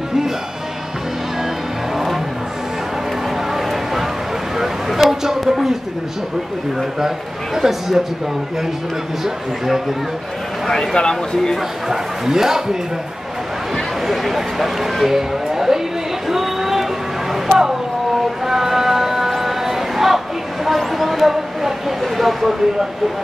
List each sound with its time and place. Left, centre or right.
3.5 s a sound: centre
7.5 s speech: centre
10.7 s speech: centre
11.0 s speech: left
11.9 s speech: centre
14.0 s speech: centre
16.3 s a sound: centre
17.3 s vehicle: centre
18.4 s music: centre
20.6 s a sound: centre
22.0 s speech: centre